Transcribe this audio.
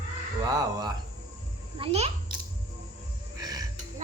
વાહ વાહ. મને.